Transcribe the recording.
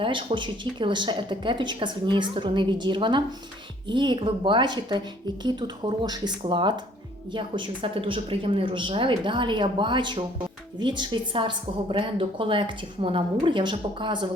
Хочу тільки лише етикеточка з однієї сторони відірвана. І як ви бачите, який тут хороший склад. Я хочу взяти дуже приємний рожевий. Далі я бачу від швейцарського бренду Collective Mon Amour. Я вже показувала.